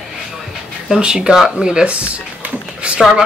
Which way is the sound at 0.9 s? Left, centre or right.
Centre.